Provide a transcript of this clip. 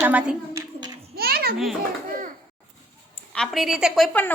આમાંથી? આપણી રીતે કોઈ પણ.